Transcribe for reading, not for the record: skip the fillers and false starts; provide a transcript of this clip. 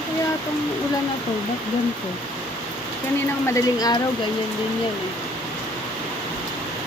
Kaya itong ulan na to, ba't ganito? Kaninang madaling araw, ganyan din yan eh.